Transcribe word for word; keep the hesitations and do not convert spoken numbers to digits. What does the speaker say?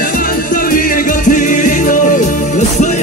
Da mi je gotovo.